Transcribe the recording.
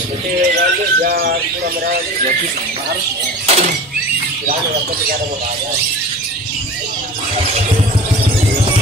Oke, lanjut ya, kurang berapa? Harus. Yang penting ada modalnya.